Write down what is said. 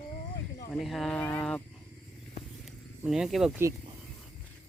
สวัสดีครับ วันนี้เก็บบักพริก